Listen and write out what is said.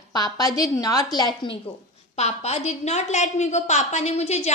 Papa did not let me go. Papa did not let me go. पापा ने मुझे।